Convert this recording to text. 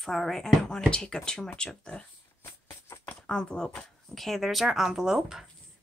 Flower, right? I don't want to take up too much of the envelope. Okay, there's our envelope.